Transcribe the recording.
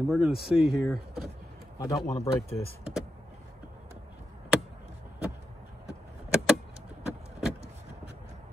And we're going to see here, I don't want to break this.